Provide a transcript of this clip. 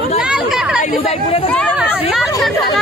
উদয়পুরে তো চলে এসেছি।